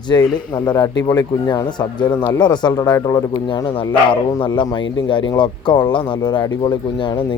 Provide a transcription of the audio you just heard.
Jail നല്ലൊരു അടിപൊളി കുഞ്ഞാണ്. സബ് ജയിൽ നല്ല റിസൾട്ടഡ് ആയിട്ടുള്ളൊരു കുഞ്ഞാണ്. നല്ല അറിവും നല്ല മൈൻഡും കാര്യങ്ങളൊക്കെ ഉള്ള നല്ലൊരു അടിപൊളി കുഞ്ഞാണ്.